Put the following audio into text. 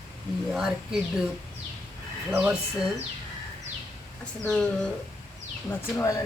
ఈ orchid flowers అసలు నచ్చని వాళ్ళు.